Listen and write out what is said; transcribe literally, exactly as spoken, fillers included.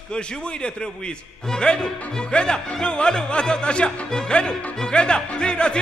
Că și mâine trebuiți. Cu haidu, cu haida, nu, nu, asta așa, cu haidu, cu haida, ține, ține.